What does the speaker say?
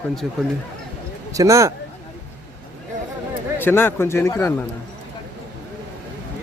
కొంచెం కొంచెం చిన్న చిన్న కొంచెం వెనక్కి రండి నాన్న.